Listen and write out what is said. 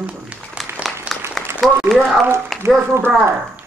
तो ये अब देश उठ रहा है।